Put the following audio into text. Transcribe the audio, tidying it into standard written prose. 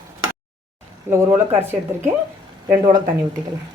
இல்லை ஒரு உலக்கு அரிசி எடுத்திருக்கேன், 2 உலக்கு தண்ணி ஊற்றிக்கலாம்.